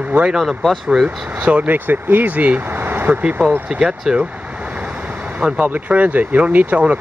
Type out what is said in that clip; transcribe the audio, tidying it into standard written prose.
Right on a bus route, so it makes it easy for people to get to on public transit. You don't need to own a